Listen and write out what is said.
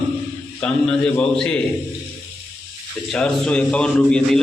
કાંગના જે ભાવ છે તે 451 રૂપિયાથી.